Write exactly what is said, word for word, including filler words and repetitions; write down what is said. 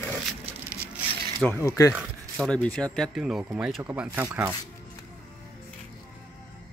Rồi, ok. Sau đây mình sẽ test tiếng nổ của máy cho các bạn tham khảo.